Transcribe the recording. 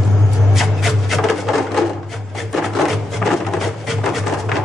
(no speech)